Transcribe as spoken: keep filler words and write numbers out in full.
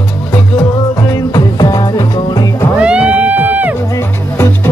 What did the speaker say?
एक रोज इंतजार सोनी आज नहीं तो कल है। तुझको।